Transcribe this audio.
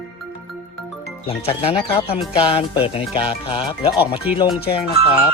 หลังจากนั้นนะครับทำการเปิดนาฬิกาครับ แล้วออกมาที่โล่งแจ้งนะครับ